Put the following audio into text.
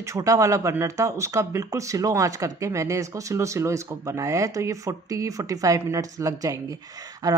छोटा वाला बर्नर था उसका बिल्कुल स्लो आंच करके मैंने इसको स्लो स्लो इसको बनाया है, तो ये 40-45 मिनट्स लग जाएंगे।